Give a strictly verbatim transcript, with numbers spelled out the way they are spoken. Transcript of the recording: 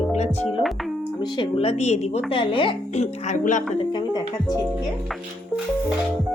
ছিল আমি সেগুলো দিয়ে দিব তেলে। আরগুলো আপনাদেরকে আমি দেখাচ্ছি এদিকে।